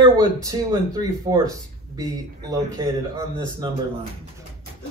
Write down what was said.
Where would 2 3/4 be located on this number line?